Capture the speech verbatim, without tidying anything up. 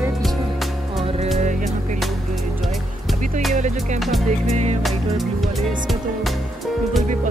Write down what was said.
और यहाँ पे लोग इंजॉय, अभी तो ये वाले जो कैंप आप देख रहे हैं वाइट और ब्लू वाले, इसमें तो बिल्कुल भी।